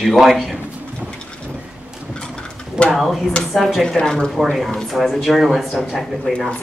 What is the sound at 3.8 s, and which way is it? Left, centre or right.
Speech, centre.